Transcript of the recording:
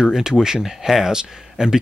Your intuition has and